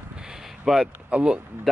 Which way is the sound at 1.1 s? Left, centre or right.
Right.